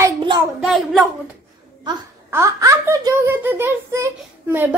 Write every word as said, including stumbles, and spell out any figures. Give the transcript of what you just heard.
एक ब्लॉग एक ब्लॉग आप तो जोगे तो देर से मैं।